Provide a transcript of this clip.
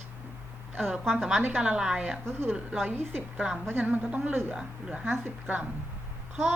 ความสามารถในการละลายอ่ะก็คือ 120 กรัม เพราะฉะนั้นมันก็ต้องเหลือ 50 กรัม ข้อ